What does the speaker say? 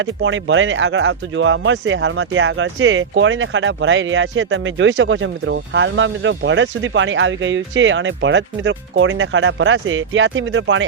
પાણી ભરાઈને આગળ આવતું જોવા મળશે. હાલમાં ત્યાં આગળ છે કોળીના ખાડા ભરાઈ રહ્યા છે, તમે જોઈ શકો છો મિત્રો. હાલમાં મિત્રો ભડત સુધી પાણી આવી ગયું છે અને ભડત મિત્રો કોળીના ખાડા ભરાશે ત્યાંથી મિત્રો પાણી.